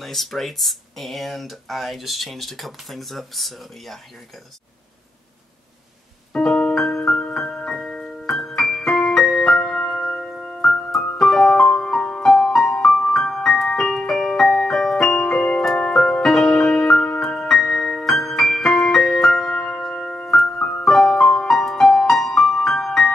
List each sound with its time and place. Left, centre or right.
0.0 s speech: centre
6.3 s piano: centre
6.8 s music: centre
7.3 s piano: centre
9.6 s music: centre